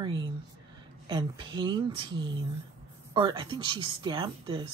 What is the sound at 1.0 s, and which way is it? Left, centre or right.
Speech, centre.